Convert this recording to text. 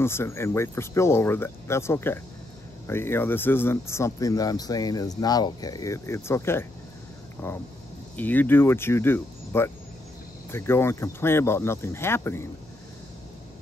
And wait for spillover, that's okay. You know, this isn't something that I'm saying is not okay. It's okay. You do what you do, but to go and complain about nothing happening,